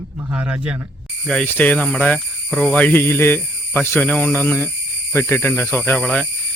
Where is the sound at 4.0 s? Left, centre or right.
Left.